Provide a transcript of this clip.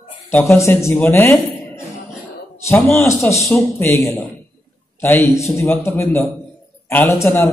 তখন সে জীবনে সমস্ত সুখ পেয়ে গেল। তাই সুধী ভক্তবৃন্দ, আলোচনার।